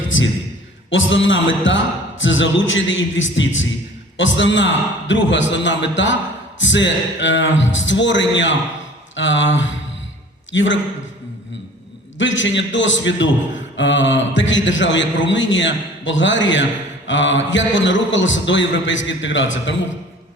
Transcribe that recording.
Цілей. Основна мета – це залучення інвестицій. Друга основна мета – це створення вивчення досвіду таких держав, як Румунія, Болгарія, як вони рухалися до європейської інтеграції. Тому